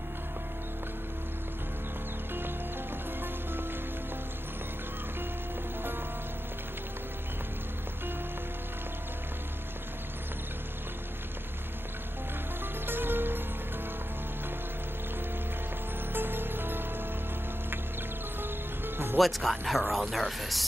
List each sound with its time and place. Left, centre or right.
12.8 s music: right
16.1 s music: right
19.1 s speech: centre